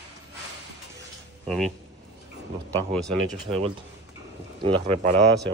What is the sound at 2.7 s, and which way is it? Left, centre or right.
Speech, centre.